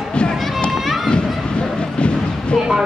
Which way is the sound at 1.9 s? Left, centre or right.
Left.